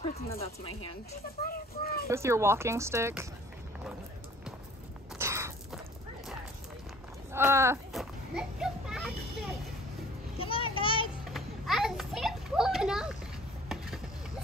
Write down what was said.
Pretend that that's my hand. There's a butterfly. With your walking stick. Let's go faster. Come on, guys. I'm still pulling up.